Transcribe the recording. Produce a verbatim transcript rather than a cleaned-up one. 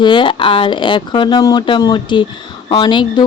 আর এখনও মোটামুটি অনেক।